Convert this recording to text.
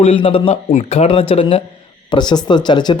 സ്കൂളിൽ നടന്ന ഉദ്ഘാടന ചടങ്ങ് പ്രശസ്ത ചലച്ചിത്ര